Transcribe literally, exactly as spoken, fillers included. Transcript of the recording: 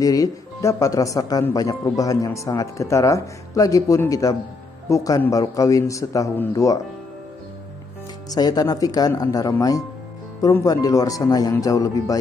Sendiri dapat rasakan banyak perubahan yang sangat ketara, lagipun kita bukan baru kawin setahun dua. Saya tak nafikan anda ramai perempuan di luar sana yang jauh lebih baik.